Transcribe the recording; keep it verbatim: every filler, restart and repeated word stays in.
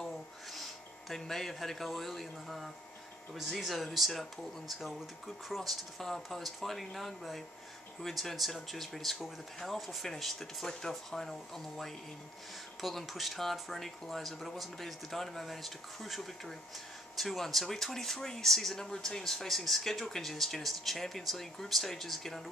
They may have had a goal early in the half. It was Zizo who set up Portland's goal with a good cross to the far post, finding Nagbe, who in turn set up Jewsbury to score with a powerful finish that deflected off Heinelt on the way in. Portland pushed hard for an equaliser, but it wasn't to be as the Dynamo managed a crucial victory, two one. So week twenty-three sees a number of teams facing schedule congestion as the Champions League group stages get underway.